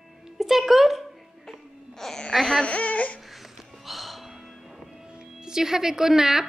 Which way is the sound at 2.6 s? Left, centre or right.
Left.